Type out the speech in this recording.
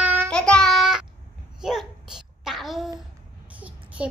Dadah. Yuk, tang.